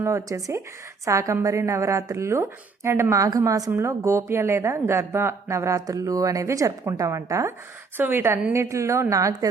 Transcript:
వచ్చేసి శాకంబరి నవరాత్రులు అండ్ మాఘమాసంలో గోప్య లేదా గర్భ నవరాత్రులు అనేవి జరుపుకుంటామంట. సో వీటన్నిటిలో నాకు